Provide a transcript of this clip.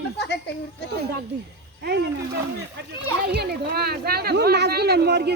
মাছগুলো মরগে।